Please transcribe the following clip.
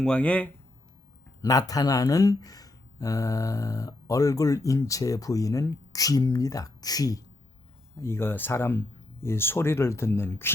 건강에 나타나는 얼굴 인체 부위는 귀입니다. 귀. 이거 사람 소리를 듣는 귀.